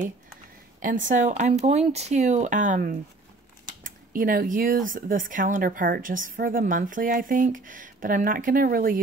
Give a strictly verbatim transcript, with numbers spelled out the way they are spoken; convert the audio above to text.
And so I'm going to, um, you know, use this calendar part just for the monthly, I think, but I'm not gonna really